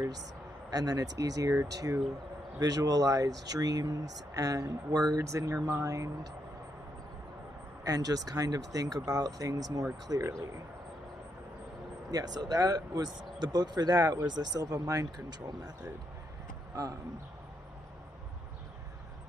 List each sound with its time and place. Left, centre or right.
0.7 s speech: right
7.8 s speech: right
10.2 s speech: right
12.1 s speech: right